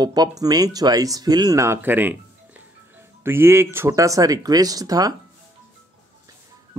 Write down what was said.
Popup में choice fill ना करें। तो ये एक छोटा सा रिक्वेस्ट था।